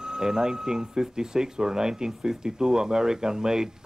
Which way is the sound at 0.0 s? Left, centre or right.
Centre.